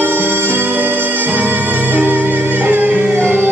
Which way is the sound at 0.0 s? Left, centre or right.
Right.